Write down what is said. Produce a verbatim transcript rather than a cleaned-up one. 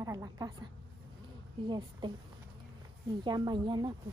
A la casa. Y este, y ya mañana pues.